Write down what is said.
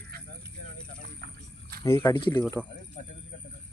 നീ കടിക്കില്ലേ കേട്ടോ.